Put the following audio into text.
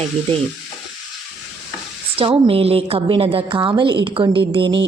ಆಗಿದೆ. ಸ್ಟವ್ ಮೇಲೆ ಕಬ್ಬಿಣದ ಕಾವಲ್ ಇಟ್ಕೊಂಡಿದ್ದೇನೆ.